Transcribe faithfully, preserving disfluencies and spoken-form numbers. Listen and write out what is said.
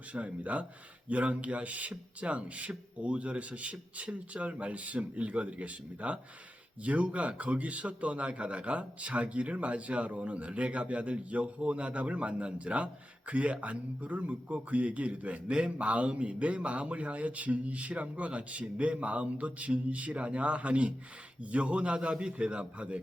묵상입니다. 열왕기하 십 장 십오 절에서 십칠 절 말씀 읽어드리겠습니다. 예후가 거기서 떠나가다가 자기를 맞이하러 오는 레갑의 아들 여호나답을 만난지라 그의 안부를 묻고 그에게 이르되 네 마음이 네 마음을 향하여 진실함과 같이 네 마음도 진실하냐 하니 여호나답이 대답하되.